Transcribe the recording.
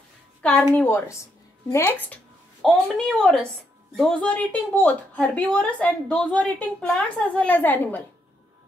Carnivorous. Next, omnivorous. Those who are eating both herbivorous and those who are eating plants as well as animal.